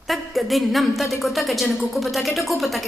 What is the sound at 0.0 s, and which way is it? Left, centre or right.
A woman's voice, centre.